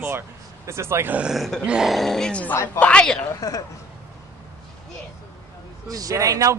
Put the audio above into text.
More. It's just like Bitch is on fire. Shit ain't no.